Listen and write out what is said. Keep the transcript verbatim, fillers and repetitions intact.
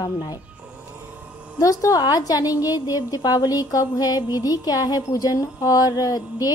कामनाएं। दोस्तों, आज जानेंगे देव दीपावली कब है, विधि क्या है पूजन और डेट।